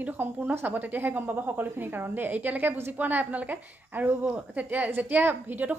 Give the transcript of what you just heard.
কিন্তু সম্পূৰ্ণ চাব, তেতিয়াহে গম পাব সকলোখিনি কাৰণ দেই। এতিয়ালৈকে বুজি পোৱা নাই আপোনালোকে, আৰু তেতিয়া যেতিয়া ভিডিঅ'টো।